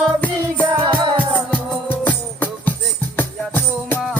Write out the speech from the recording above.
সবই গেল। রূপ দেখিয়া তোমার।